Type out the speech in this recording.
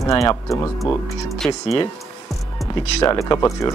Yaptığımız bu küçük kesiyi dikişlerle kapatıyoruz.